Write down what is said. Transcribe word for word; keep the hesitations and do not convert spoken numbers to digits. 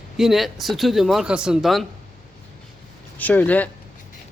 Yine Studio markasından şöyle.